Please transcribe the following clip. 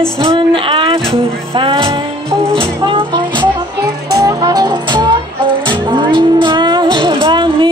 One I could find.